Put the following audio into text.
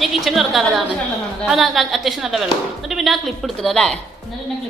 Kitchen തുറക്കാനുള്ളതാണ്. അത് അത്യാവശ്യം നല്ല വെള്ളം. എന്നിട്ട് പിന്നെ ആ ക്ലിപ്പ് എടുത്തത് അല്ലേ?